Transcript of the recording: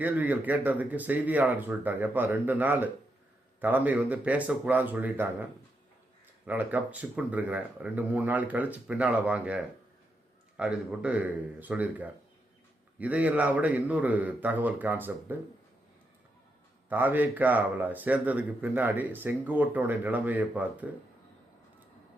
கேள்விகள் கேட்டதுக்கு செய்தியாளர் சொல்லிட்டார், எப்பா 2 நாள் தலைமை வந்து பேசக்கூடாதுன்னு சொல்லிட்டாங்க, அதனால் கப் சிப்புன்னு இருக்கிறேன், 2-3 நாள் கழித்து பின்னால் வாங்க அப்படின்னு போட்டு சொல்லியிருக்கார். இதையெல்லாம் விட இன்னொரு தகவல் கான்செப்டு, தவெகவில் சேர்ந்ததுக்கு பின்னாடி செங்கோட்டையுடைய நிலைமையை பார்த்து.